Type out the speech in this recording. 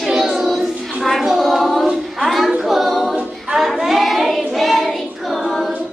Shoes. I'm cold, I'm cold, I'm very, very cold.